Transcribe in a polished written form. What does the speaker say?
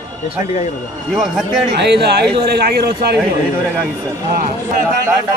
ಎಷ್ಟು ಗಂಟೆಗೆ ಆಗಿರೋದು? ಇವಾಗ 5:30 5:30ಗೆ ಆಗಿರೋದು ಸರ್. ಇದು 5:30ಗೆ ಆಗಿತ್ತು ಸರ್.